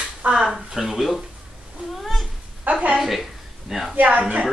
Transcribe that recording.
Turn the wheel. Okay. Okay. Now, Yeah, remember.